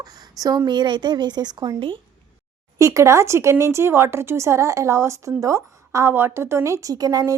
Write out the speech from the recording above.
So మీరైతే వేసేసుకోండి. ఇక్కడ చికెన్ నుంచి వాటర్ చూసారా ఎలా వస్తుందో, ఆ వాటర్తోనే చికెన్ అనేది.